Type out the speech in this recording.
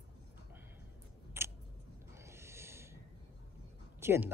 剑。